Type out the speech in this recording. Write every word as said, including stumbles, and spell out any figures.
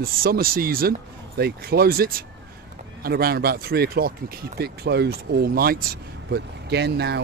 The summer season, they close it at around about three o'clock and keep it closed all night. But again, now.